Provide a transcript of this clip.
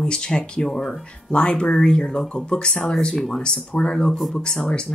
Always check your library, your local booksellers. We want to support our local booksellers and